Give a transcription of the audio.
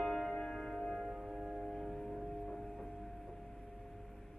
(no speech)